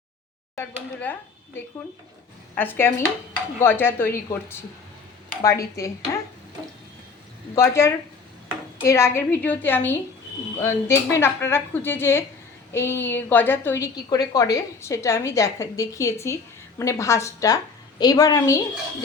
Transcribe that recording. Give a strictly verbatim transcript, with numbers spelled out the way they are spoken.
বন্ধুরা দেখুন, আজকে আমি গজা তৈরি করছি বাড়িতে। হ্যাঁ, গজার এর আগের ভিডিওতে আমি দেখবেন আপনারা খুঁজে যে এই গজা তৈরি কি করে করে সেটা আমি দেখা দেখিয়েছি, মানে ভাঁজটা। এইবার আমি।